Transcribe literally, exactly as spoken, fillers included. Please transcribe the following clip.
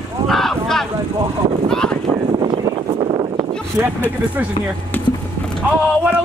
Oh, God. Red ball. She has to make a decision here. Oh, what a